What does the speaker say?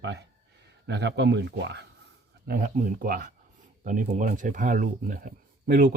ไป นะครับ ก็หมื่นกว่า นะครับหมื่นกว่า ตอนนี้ผมกำลังใช้ผ้าลูบนะครับ ไม่ลูบ